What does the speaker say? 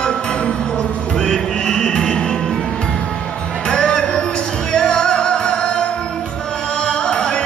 幸福做阵，天声。